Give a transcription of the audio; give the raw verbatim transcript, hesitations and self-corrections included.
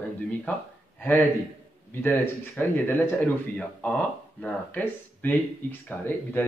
Un demi k. هذه بدلالة x carré هي دالة تألفية a ناقص b x carré بدلالة.